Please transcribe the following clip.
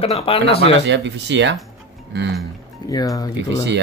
Kena panas, ya. Kena panas ya PVC ya. Ya, gitulah. PVC ya.